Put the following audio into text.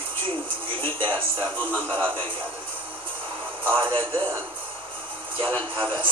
Bütün günü dərslərdə onunla bərabər gəlirdi. Ailədən gələn həvəs.